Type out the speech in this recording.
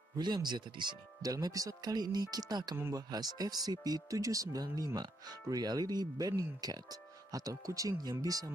William Zeta di sini. Dalam episode kali ini kita akan membahas SCP-795, Reality Bending Cat, atau kucing yang bisa